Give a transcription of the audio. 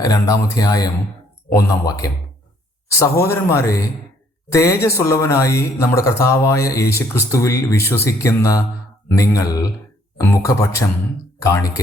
2-ാം അധ്യായം 1-ാം വാക്യം. സഹോദരന്മാരെ, തേജസ്സുള്ളവനായി നമ്മുടെ കർത്താവായ യേശുക്രിസ്തുവിൽ വിശ്വസിക്കുന്ന നിങ്ങൾ മുഖപക്ഷം കാണിക്കരുത്.